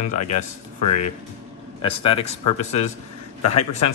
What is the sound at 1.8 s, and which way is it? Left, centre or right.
Speech, centre.